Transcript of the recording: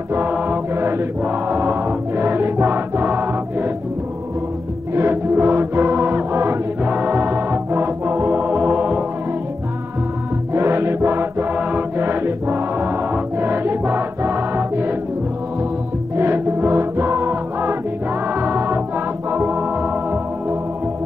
Kelipata, Keturo, Keturo to onida popo. Kelipata, Kelipa, Kelipata, Keturo, Keturo to onida popo.